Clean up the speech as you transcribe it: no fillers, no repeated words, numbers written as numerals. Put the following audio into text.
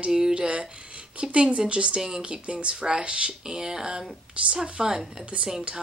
Do to keep things interesting and keep things fresh and just have fun at the same time.